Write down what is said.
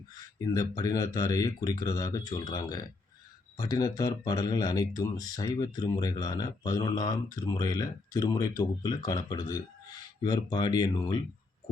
இந்த பட்டினத்தாரையே குறிக்கிறதாக சொல்கிறாங்க. பட்டினத்தார் பாடல்கள் அனைத்தும் சைவ திருமுறைகளான 11ஆம் திருமுறையில் திருமுறை தொகுப்பில் காணப்படுது. இவர் பாடிய நூல்.